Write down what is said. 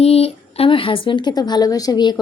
আমার হাজব্যান্ডকে তো ভালোবেসে বিয়ে।